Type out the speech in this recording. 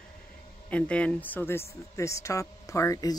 And then, so this top part is